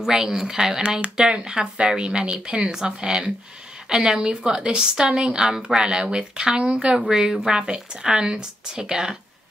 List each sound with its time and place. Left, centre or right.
0.1 s a woman's voice: centre